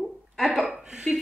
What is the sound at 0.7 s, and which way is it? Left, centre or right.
Speech, centre.